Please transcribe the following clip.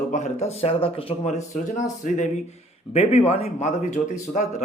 Haritha, Sharada, Krishnakumari, Srujana, Sridevi, baby Vani, Madhavi, Jyothi, Sudha.